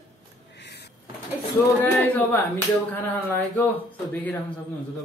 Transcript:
So guys, अब हामी चाहिँ अब खाना खान लागेको। सो देखिराख्न सक्नुहुन्छ।